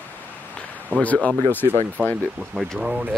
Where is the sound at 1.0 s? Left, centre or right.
Left.